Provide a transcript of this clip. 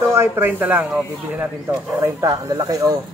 Ito ay 30 lang. Oh, bibili natin to. 30. Ang lalaki, oh.